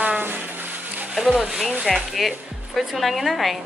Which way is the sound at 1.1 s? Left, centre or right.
Centre.